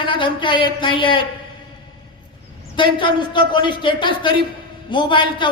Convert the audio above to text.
धमक्या येत नाहीयेत. त्यांचं नुसतं कोणी स्टेटस तरी मोबाईलच्या.